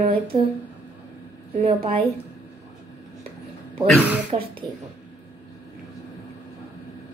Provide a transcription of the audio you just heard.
Noite, o meu pai pôs-me de castigo.